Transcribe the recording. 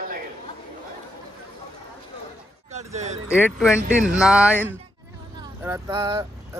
8:29. तर आता.